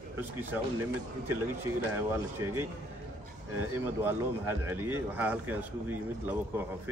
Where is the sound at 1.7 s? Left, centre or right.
Centre.